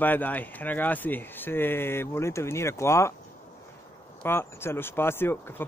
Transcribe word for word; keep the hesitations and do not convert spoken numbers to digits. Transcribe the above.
Beh dai ragazzi, se volete venire qua, qua c'è lo spazio che fa